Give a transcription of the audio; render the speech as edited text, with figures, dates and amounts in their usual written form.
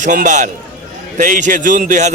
সোমবার 23শে জুন।